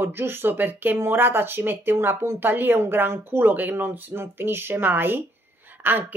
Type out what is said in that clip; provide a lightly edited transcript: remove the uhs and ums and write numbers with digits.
Giusto perché Morata ci mette una punta lì e un gran culo che non finisce mai, anche.